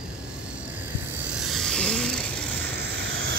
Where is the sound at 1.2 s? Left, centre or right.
Centre.